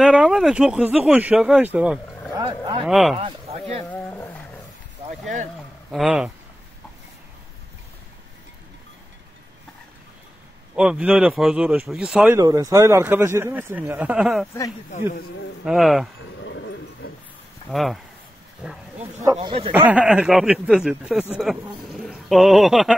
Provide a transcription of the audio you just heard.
Rağmen de çok hızlı koşuyor arkadaşlar bak. Ha. Sakin. Sakin. Ha. Oğlum Dino ile fazla uğraşma. Git Sarı'yla uğraş. Sarı'yla arkadaş edinirsin ya. Sen git. Git. Ha. Ha. Oğlum şu kavga çek. Kavga etmez etmez. Oo.